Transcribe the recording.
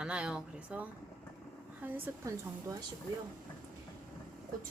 않아요. 그래서 한 스푼 정도 하시고요. 고추.